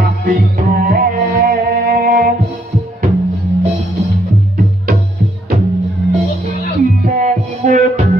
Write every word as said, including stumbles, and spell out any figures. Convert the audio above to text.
Bingung. Mung.